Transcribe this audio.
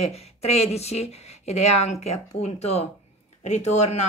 13 ed è anche appunto ritorna.